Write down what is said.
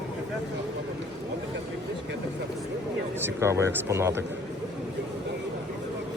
Цікавий експонатик.